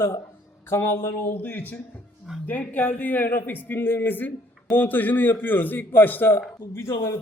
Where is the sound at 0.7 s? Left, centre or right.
Left.